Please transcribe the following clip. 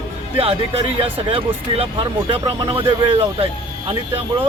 ते अधिकारी या सगळ्या गोष्टीला फार मोठ्या प्रमाणामध्ये वेळ लावत आहेत आणि त्यामुळं.